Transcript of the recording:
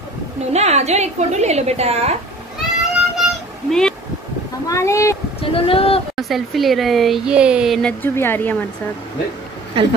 नूना आ जाओ, एक फोटो ले लो बेटा। मैं हमारे चलो लो सेल्फी ले रहे हैं। ये नज्जू भी आ रही है हमारे साथ। अल्फा।